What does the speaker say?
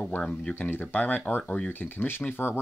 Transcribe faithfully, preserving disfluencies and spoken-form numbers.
Where you can either buy my art or you can commission me for artwork.